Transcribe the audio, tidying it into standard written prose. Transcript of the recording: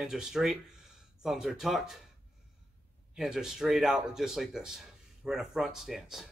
Hands are straight, thumbs are tucked, hands are straight out just like this. We're in a front stance.